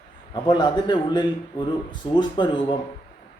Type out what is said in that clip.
അപ്പോൾ അതിന്റെ ഉള്ളിൽ ഒരു സൂക്ഷ്മരൂപം.